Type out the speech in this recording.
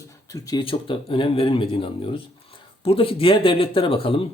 Türkçe'ye çok da önem verilmediğini anlıyoruz. Buradaki diğer devletlere bakalım.